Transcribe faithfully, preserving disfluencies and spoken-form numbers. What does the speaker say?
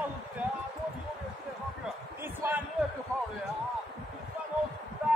This one.